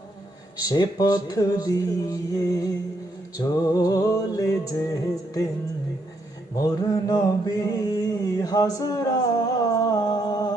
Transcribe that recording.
সে পথ দিয়ে চলে যেতেন মোর নবী হযরত।